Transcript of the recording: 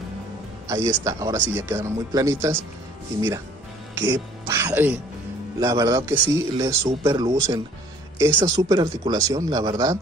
Ahí está, ahora sí ya quedaron muy planitas. Y mira, qué padre. La verdad que sí, le super lucen. Esta super articulación, la verdad.